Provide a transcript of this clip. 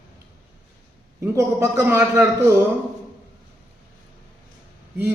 ఇంకొక పక్క మాట్లాడుతూ ఈ